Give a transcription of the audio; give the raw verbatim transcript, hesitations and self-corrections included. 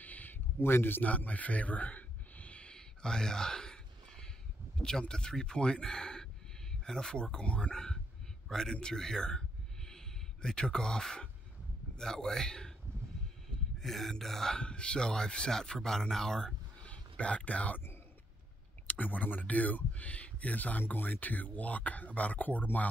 Wind is not in my favor. I uh, jumped a three point and a forkhorn right in through here. They took off that way. And uh, so I've sat for about an hour, backed out. And what I'm gonna do is I'm going to walk about a quarter mile.